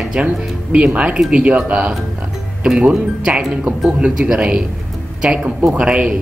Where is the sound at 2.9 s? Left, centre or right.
Centre.